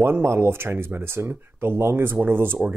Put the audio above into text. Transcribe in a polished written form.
One model of Chinese medicine, the lung is one of those organs.